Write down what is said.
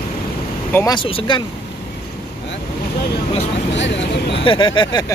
Mau masuk segan. Masuk aja, nggak apa-apa.